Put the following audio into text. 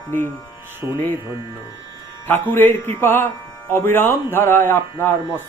আপনি শুনে ধন্য। ঠাকুরের কৃপা অবিরাম ধারায় আপনার।